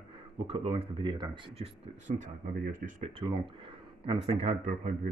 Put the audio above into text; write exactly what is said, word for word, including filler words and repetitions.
We'll cut the length of the video down, because it just sometimes my video's just a bit too long, and I think I'd probably be